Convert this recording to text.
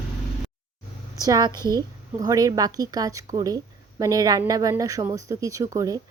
চা খেয়ে ঘরের বাকি কাজ করে, মানে রান্না বান্না সমস্ত কিছু করে।